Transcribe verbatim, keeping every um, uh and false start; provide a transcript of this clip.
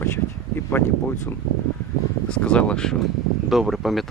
І пані Бойцун сказала, що добре пам'ятає.